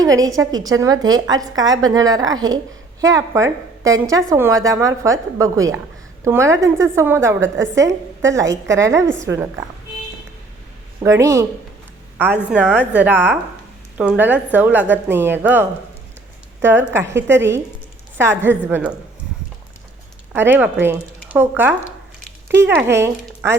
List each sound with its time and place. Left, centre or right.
0.0 s a woman's voice: centre
7.4 s a woman's voice: right
8.7 s a woman's voice: centre
11.0 s a woman's voice: centre
20.3 s a woman's voice: centre
22.8 s speech: centre